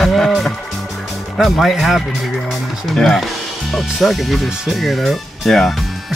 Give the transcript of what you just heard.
That might happen, to be honest. Yeah. That would suck if you just sit here though. Yeah.